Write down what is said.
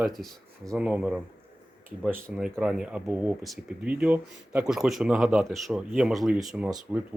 За номером, який бачите на екрані або в описі під відео. Також хочу нагадати, що є можливість у нас в Литву.